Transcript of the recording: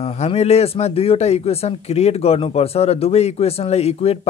हामीले यसमा दुईवटा इक्वेसन क्रिएट गर्नुपर्छ र दुवै इक्वेसनलाई इक्वेट।